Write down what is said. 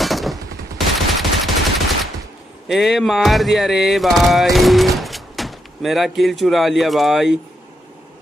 ए मार दिया रे भाई, मेरा किल चुरा लिया भाई।